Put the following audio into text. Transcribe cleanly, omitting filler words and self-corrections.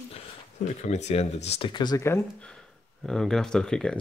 So we're coming to the end of the stickers again. I'm going to have to look at getting